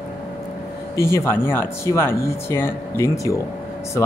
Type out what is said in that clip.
宾夕法尼亚71,009，死亡。